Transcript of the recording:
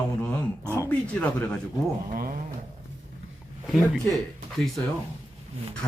나오는 컴비지라 그래가지고 이렇게 돼 있어요.